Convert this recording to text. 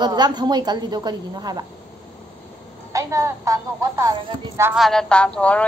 ꯑꯗꯨ ꯌꯥꯝ ꯊꯃꯣꯏ ꯀꯜꯂꯤꯗꯣ ꯀꯔꯤꯒꯤꯅꯣ ꯍꯥꯏꯕ? ꯑꯩꯅ ꯇꯥꯟꯊꯣꯛꯄ ꯇꯥꯔꯒꯗꯤ ꯅꯍꯥꯟꯅ ꯇꯥꯟꯊꯣꯛꯑꯔꯣꯏ꯫